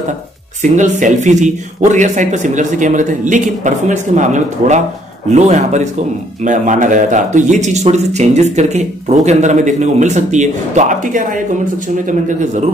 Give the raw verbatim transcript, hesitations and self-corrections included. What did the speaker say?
था, single selfie थी और रियर साइड पर सिमिलर से कैमरे थे, लेकिन परफॉर्मेंस के मामले में थोड़ा लो यहाँ पर इसको माना गया था। तो ये चीज थोड़ी सी चेंजेस करके प्रो के अंदर हमें देखने को मिल सकती है। तो आपकी क्या राय है कमेंट सेक्शन में कमेंट करके जरूर।